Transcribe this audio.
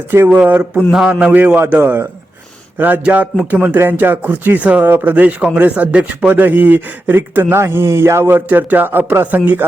चर्चेवर पुन्हा नवे वादळ. राज्यात मुख्यमंत्र्यांच्या खुर्चीसह प्रदेश काँग्रेस अध्यक्षपदही रिक्त नाही, यावर चर्चा अप्रासंगिक.